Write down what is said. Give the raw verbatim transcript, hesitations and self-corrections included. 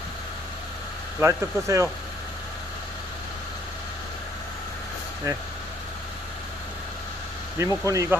라이트 끄세요. 네. 리모컨이 이거.